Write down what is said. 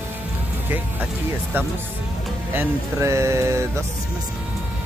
Ok, aquí estamos entre dos mesas.